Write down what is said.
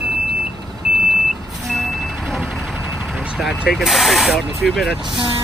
I'll start taking the fish out in a few minutes.